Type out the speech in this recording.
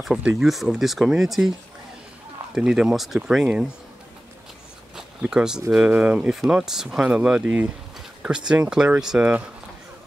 Of the youth of this community, they need a mosque to pray in, because if not, subhanAllah, the Christian clerics are